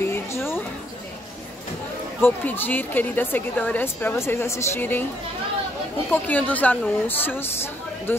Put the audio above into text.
Vídeo. Vou pedir, queridas seguidoras, para vocês assistirem um pouquinho dos anúncios dos